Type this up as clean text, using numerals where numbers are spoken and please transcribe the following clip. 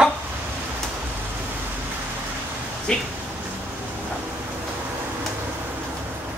Sì.